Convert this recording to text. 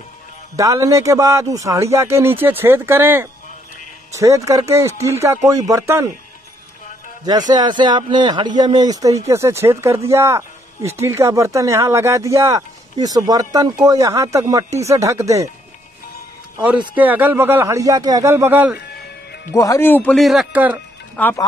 डालने के बाद उस हड़िया के नीचे छेद करें। छेद करके स्टील का कोई बर्तन, जैसे ऐसे आपने हड़िया में इस तरीके से छेद कर दिया, स्टील का बर्तन यहाँ लगा दिया, इस बर्तन को यहाँ तक मट्टी से ढक दें और इसके अगल बगल, हड़िया के अगल बगल गोहरी उपली रखकर आप।